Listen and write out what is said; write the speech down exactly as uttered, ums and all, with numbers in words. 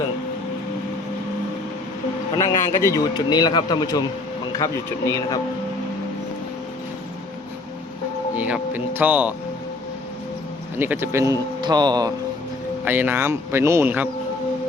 พนักงานก็จะอยู่จุดนี้แล้วครับท่านผู้ชมบังคับอยู่จุดนี้นะครับ นี่ครับเป็นท่อ อันนี้ก็จะเป็นท่อ ไอ้น้ำไปนู่นครับ